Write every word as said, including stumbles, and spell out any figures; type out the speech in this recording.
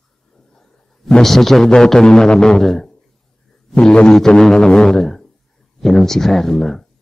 Ma il sacerdote non ha l'amore, il levita non ha l'amore e non si ferma.